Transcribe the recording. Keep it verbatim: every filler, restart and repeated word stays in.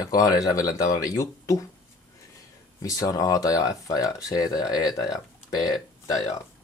Kahden sävelen tällainen juttu, missä on A ja F ja C ja E ja P ja.